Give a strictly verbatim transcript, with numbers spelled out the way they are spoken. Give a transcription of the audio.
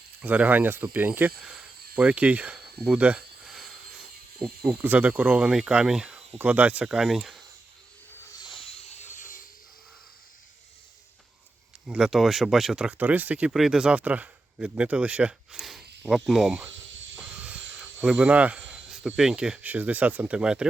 Залягання ступеньки, по якій буде задекорований камінь, укладається камінь. Для того, щоб бачив тракторист, який прийде завтра, відмітили ще вапном. Глибина ступеньки шістдесят сантиметрів.